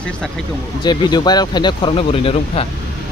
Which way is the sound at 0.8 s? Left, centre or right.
Centre.